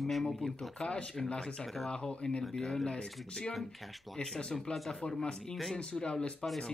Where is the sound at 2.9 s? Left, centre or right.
Left.